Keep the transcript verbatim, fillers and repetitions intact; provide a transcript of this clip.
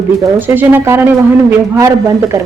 ડૂબી ગયો છે, જેના કારણે વાહન વ્યવહાર બંધ કરવા.